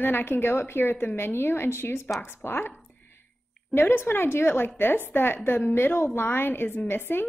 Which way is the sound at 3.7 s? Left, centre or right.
Left.